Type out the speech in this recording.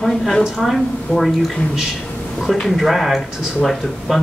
Point at a time, or you can click and drag to select a bunch.